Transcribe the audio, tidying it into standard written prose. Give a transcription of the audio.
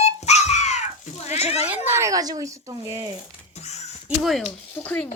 근데 제가 옛날에 가지고 있었던 게 이거예요. 포크레인.